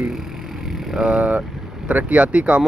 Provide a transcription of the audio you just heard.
तरक्याती कामों।